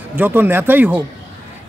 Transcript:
যত নেতাই হোক।